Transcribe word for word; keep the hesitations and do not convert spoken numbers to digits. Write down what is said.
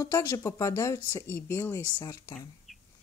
Но также попадаются и белые сорта.